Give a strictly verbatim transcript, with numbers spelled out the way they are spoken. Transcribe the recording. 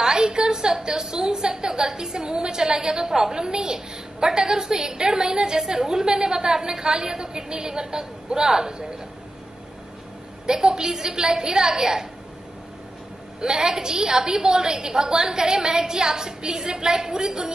Try कर सकते हो, सूंघ सकते हो, गलती से मुंह में चला गया तो प्रॉब्लम नहीं है, बट अगर उसको एक डेढ़ महीना जैसे रूल मैंने बताया आपने खा लिया तो किडनी लीवर का बुरा हाल हो जाएगा। देखो प्लीज रिप्लाई फिर आ गया है। महक जी अभी बोल रही थी, भगवान करे महक जी आपसे प्लीज रिप्लाई पूरी दुनिया।